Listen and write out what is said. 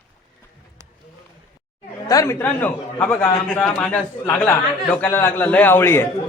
तर मित्रांनो, हा बघा आमचा मानस लागला, डोक्याला लागला, लय आवळी आहे.